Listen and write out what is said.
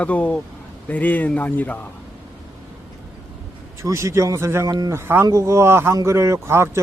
도 내리나니라. 주시경 선생은 한국어와 한글을 과학적